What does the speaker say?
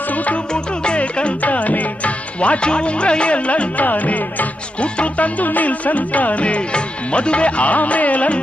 Suit boot ಬೇಕಂತಾನೆ, watch ಉಂಗ್ರ ಎಲ್ಲಂತಾನೆ, scooter ತಂದು ನಿಲ್ಸಂತಾನೆ, ಮದುವೆ ಆಮೇಲ.